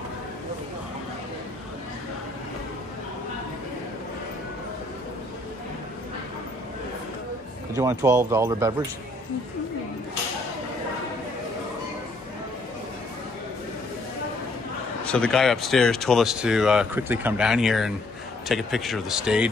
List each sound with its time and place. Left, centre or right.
7.7 s speech: centre
15.0 s speech: centre